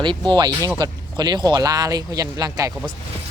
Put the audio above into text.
เลยบ่ไหวแฮง ข้อยเลยขอลาเลย ข้อยย้านร่างกายข้อยบ่